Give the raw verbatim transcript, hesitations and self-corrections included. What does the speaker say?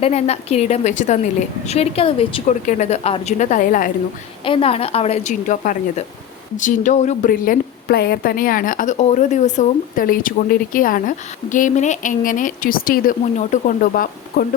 എന്ന കിരീടം വെച്ച് തന്നില്ലേ, ശരിക്കത് വെച്ച് കൊടുക്കേണ്ടത് അർജുന്റെ തലയിലായിരുന്നു എന്നാണ് അവിടെ ജിൻഡോ പറഞ്ഞത്. ജിൻഡോ ഒരു ബ്രില്യൻറ്റ് പ്ലെയർ തന്നെയാണ്. അത് ഓരോ ദിവസവും തെളിയിച്ചു കൊണ്ടിരിക്കുകയാണ്. ഗെയിമിനെ എങ്ങനെ ട്വിസ്റ്റ് ചെയ്ത് മുന്നോട്ട് കൊണ്ടുപോകാം കൊണ്ടു.